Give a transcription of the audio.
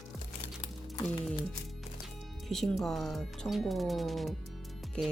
이 귀신과 천국의